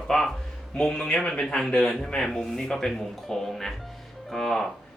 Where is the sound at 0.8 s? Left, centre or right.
Centre.